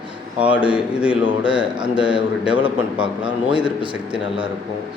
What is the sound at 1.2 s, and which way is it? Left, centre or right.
A man's voice, right.